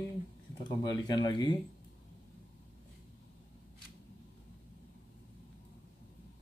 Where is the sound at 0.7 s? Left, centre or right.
Centre.